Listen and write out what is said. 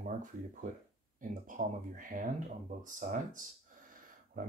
Mark for you to put in the palm of your hand on both sides. What I'm